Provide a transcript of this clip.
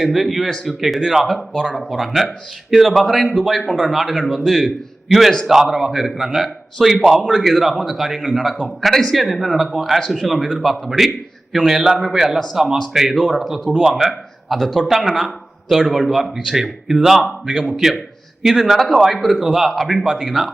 சேர்ந்து US UK எதிராக போராட போறாங்க. இதுல பஹ்ரைன், துபாய் போன்ற நாடுகள் வந்து யூஎஸ்க்கு ஆதரவாக இருக்கிறாங்க. ஸோ இப்போ அவங்களுக்கு எதிராகவும் அந்த காரியங்கள் நடக்கும். கடைசியாக அது என்ன நடக்கும்? ஆஸ் யூஷுவல் நம்ம எதிர்பார்த்தபடி இவங்க எல்லாருமே போய் அல்-அக்ஸா மாஸ்கை ஏதோ ஒரு இடத்துல தொடுவாங்க. அதை தொட்டாங்கன்னா third world war நிச்சயம். இதுதான் மிக முக்கியம். இது நடக்க வாய்ப்பு இருக்கிறதா அப்படின்னு பார்த்தீங்கன்னா,